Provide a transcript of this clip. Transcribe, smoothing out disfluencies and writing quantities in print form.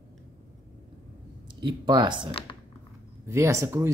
E passa. Vê essa cruz?